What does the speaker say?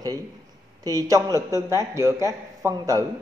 Khí. Thì trong lực tương tác giữa các phân tử.